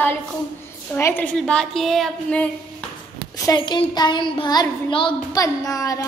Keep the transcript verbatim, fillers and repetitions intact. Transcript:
वालेकुम। तो है दरअसल बात ये है, अब मैं सेकंड टाइम बाहर व्लॉग बना रहा।